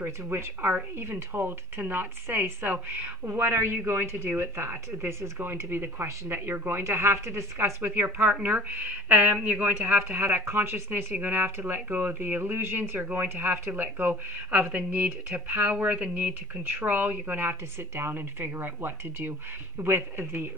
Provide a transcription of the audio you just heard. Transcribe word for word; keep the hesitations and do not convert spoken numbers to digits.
Which are even told to not say. So what are you going to do with that? This is going to be the question that you're going to have to discuss with your partner. Um, you're going to have to have that consciousness. You're going to have to let go of the illusions. You're going to have to let go of the need to power, the need to control. You're going to have to sit down and figure out what to do with the